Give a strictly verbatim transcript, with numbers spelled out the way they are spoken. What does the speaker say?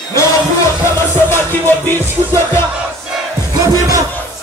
Naamua kama samaki wa beach kutoka Kupima.